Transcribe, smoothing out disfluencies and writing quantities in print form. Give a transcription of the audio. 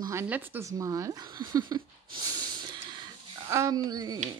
Noch ein letztes Mal.